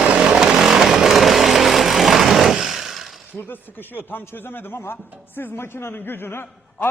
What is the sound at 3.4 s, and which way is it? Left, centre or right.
A man's voice, left.